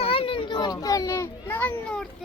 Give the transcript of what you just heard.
ನಾನು ನೋಡ್ತೇನೆ, ನಾನು ನೋಡ್ತೇನೆ.